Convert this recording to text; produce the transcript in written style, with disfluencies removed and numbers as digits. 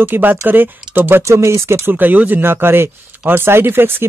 की बात करें तो बच्चों में इस कैप्सूल का यूज न करें। और साइड इफेक्ट्स की